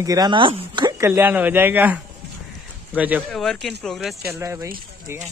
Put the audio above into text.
गिरा ना कल्याण हो जाएगा। गजब। Work in progress चल रहा है भाई, ठीक है।